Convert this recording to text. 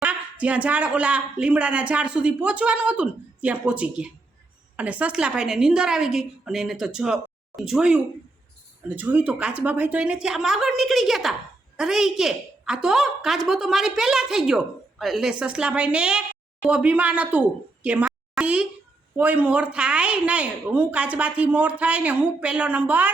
જ્યાં ઝાડ, ઓલા લીમડાના ઝાડ સુધી પહોંચવાનું હતું ને ત્યાં પહોંચી ગયા. અને સસલાભાઈને નીંદર આવી ગઈ અને એને તો જોયું અને જોયું તો કાચબાભાઈ તો એનેથી આમ આગળ નીકળી ગયા હતા. અરે, ઈ કે આ તો કાચબો તો મારી પહેલાં થઈ ગયો. એટલે સસલાભાઈને અભિમાન હતું કે મારી કોઈ મોર થાય નહીં, હું કાચબાથી મોર થાય ને હું પહેલો નંબર.